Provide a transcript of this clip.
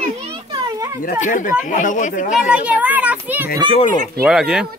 Mira, Kelvin, que lo llevara así. El cholo. ¿Igual a quién?